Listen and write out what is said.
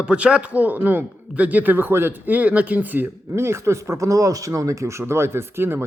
Початку, ну, де діти виходять, і на кінці. Мені хтось пропонував з чиновників, що давайте скинемо.